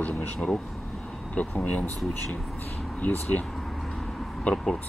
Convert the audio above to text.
Кожаный шнурок, как в моем случае. Если пропорции.